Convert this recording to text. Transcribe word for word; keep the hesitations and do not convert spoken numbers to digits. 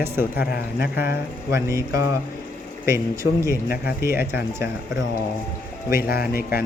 ยโสธรานะคะ วันนี้ก็ เป็นช่วงเย็นนะคะที่อาจารย์จะรอเวลาในการ